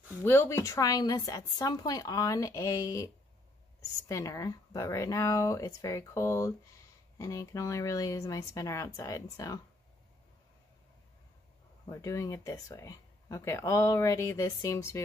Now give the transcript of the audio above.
We'll be trying this at some point on a spinner, but right now it's very cold and I can only really use my spinner outside, so we're doing it this way. Okay, already this seems to be